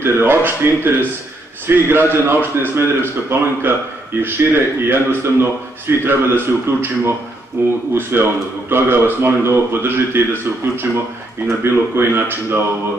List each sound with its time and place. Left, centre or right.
0.0 s a man's voice: right
11.4 s a man's voice: right